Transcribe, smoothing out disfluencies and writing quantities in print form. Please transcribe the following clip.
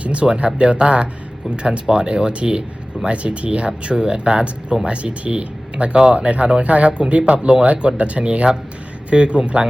ชิ้นส่วนครับ Delta กลุ่ม Transport AOT กลุ่ม ICT ครับ True Advance กลุ่ม ICT แล้วก็ในทางตรงกันข้ามครับ กลุ่มที่ปรับลงและกดดัชนีครับ คือกลุ่มพลัง